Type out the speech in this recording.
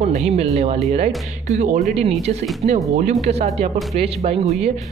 नहीं मिलने वाली है, राइट, क्योंकि ऑलरेडी नीचे से इतने वॉल्यूम के साथ यहाँ पर फ्रेश बाइंग हुई है।